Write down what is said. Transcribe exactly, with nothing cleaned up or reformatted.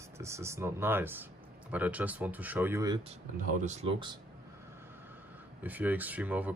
This is not nice, but I just want to show you it and how this looks. If you're extreme over